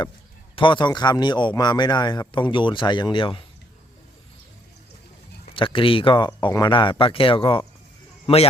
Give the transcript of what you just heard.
พ่อทองคำนี้ออกมาไม่ได้ครับ ต้องโยนใส่อย่างเดียว จักรีก็ออกมาได้ป้าแก้วก็ ไม่อยาก